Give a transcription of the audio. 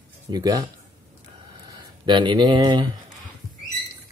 juga. Dan ini.